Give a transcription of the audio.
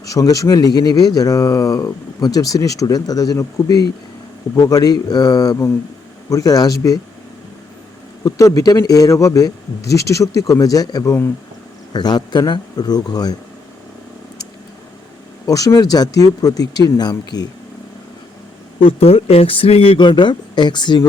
সঙ্গে সঙ্গে লিখে নিবে। যারা পঞ্চম শ্রেণীর স্টুডেন্ট তাদের জন্য খুবই উপকারী এবং পরীক্ষায় আসবে। উত্তর, ভিটামিন এ এর অভাবে দৃষ্টিশক্তি কমে যায় এবং রাতকানা রোগ হয়। অসমের জাতীয় প্রতীকটির নাম কি? উত্তর, এক শৃঙ্গী গন্ডার, এক শৃঙ্গ।